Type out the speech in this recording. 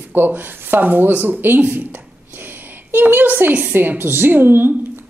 Ficou famoso em vida. Em 1601,